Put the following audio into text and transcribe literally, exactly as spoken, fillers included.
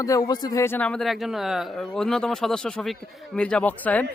মধ্যে উপস্থিত হয়েছেন আমাদের একজন আহ, অন্যতম সদস্য শফিক মির্জা বক্স সাহেব।